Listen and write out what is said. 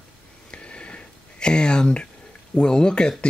And we'll look at